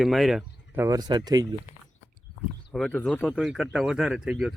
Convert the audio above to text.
માર્યા તો વરસાદ થઈ ગયો. હવે તો જોતો તો એ કરતાં વધારે થઈ ગયો.